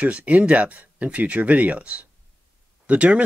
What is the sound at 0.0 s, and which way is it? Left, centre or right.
Speech, right.